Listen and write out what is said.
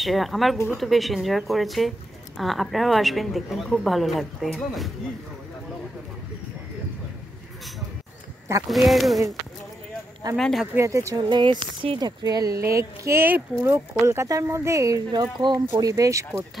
আমার গুরু তো বেশ এনজয় করেছে। আপনারাও আসবেন, দেখবেন খুব ভালো লাগবে। ঢাকুরিয়ার আমরা ঢাকুরিয়াতে চলে এসেছি। ঢাকুরিয়া লেকে পুরো কলকাতার মধ্যে এরকম পরিবেশ কোথাও।